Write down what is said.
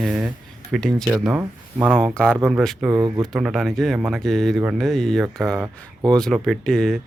Fitting చేద్దాం. మనం carbon brush గుర్తుండటానికి మనకి ఇదిగోండి ఈ యొక్క హోల్స్లో పెట్టి.